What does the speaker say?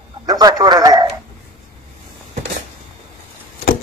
ድምጻችሁ ወደዚህ።